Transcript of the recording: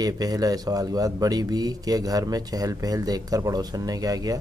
पहले सवाल के बाद बड़ी बी के घर में चहल पहल देखकर पड़ोसन ने क्या किया?